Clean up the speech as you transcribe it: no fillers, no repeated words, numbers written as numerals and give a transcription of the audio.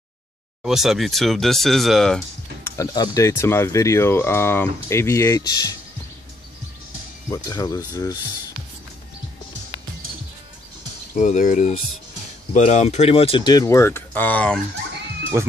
What's up, YouTube? This is an update to my video. AVH. What the hell is this? Well, there it is. But pretty much it did work. With